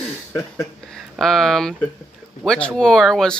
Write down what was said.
Which war was